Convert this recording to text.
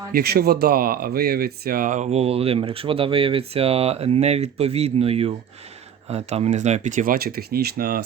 Якщо вода виявиться, Володимир, якщо вода виявиться невідповідною, там, не знаю, питєва чи технічна.